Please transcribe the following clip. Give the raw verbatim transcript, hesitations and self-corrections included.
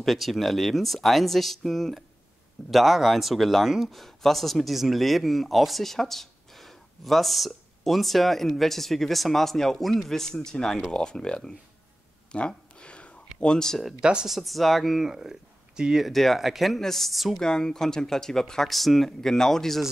Subjektiven Erlebens, Einsichten da rein zu gelangen, was es mit diesem Leben auf sich hat, was uns ja, in welches wir gewissermaßen ja unwissend hineingeworfen werden. Ja? Und das ist sozusagen die, der Erkenntniszugang kontemplativer Praxen, genau diese